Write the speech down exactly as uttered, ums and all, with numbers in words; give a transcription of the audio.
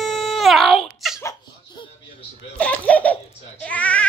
Ouch!